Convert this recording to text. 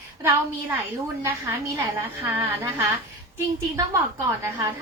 เรามีหลายรุ่นนะคะ มีหลายราคานะคะ จริงๆต้องบอกก่อนนะคะ